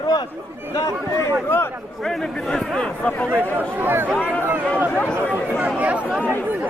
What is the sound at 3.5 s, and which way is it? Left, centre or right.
Speech, right.